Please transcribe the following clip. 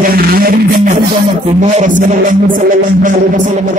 ആരും തന്നെ റസൂലുള്ളാഹി സ്വല്ലല്ലാഹു അലൈഹി വസല്ലം.